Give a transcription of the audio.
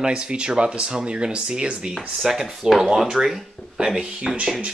Nice feature about this home that you're going to see is the second floor laundry. I'm a huge, huge